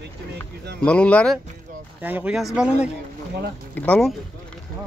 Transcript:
Balonlari yangi qo'ygansiz balonni? Nimalar? Balon.